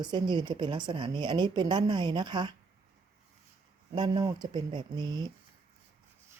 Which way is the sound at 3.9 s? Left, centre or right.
Centre.